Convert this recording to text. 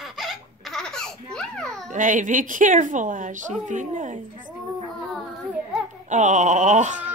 Hey, be careful, Ashy. Be nice. Oh.